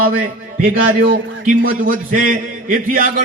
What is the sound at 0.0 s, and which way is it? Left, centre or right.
A man's voice, right.